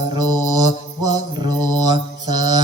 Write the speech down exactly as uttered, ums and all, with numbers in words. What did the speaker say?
โรวโรสา